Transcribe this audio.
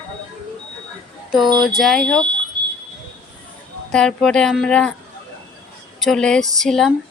তো যাই হোক, তারপরে আমরা চলে এসেছিলাম।